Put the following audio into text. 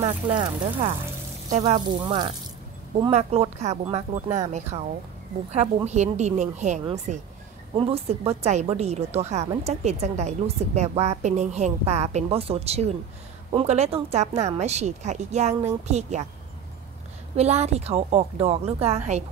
มักน้ำเด้อค่ะ แต่ว่าบุ๋มอะ บุ๋มมักรดค่ะ บุ๋มมักรดน้ำให้เขา ถ้าบุ๋มเห็นดินแห้งๆ จั่งซี้ บุ๋มรู้สึกใจบ่ดีโลดตั๊วค่ะ มันจักเป็นจั่งใด รู้สึกแบบว่าเป็นแห้งๆ ตาเป็นบ่สดชื่น บุ๋มก็เลยต้องจับน้ำมาฉีดค่ะ อีกอย่างหนึ่งพริกอะ เวลาที่เขาออกดอกหรือว่าให้ผ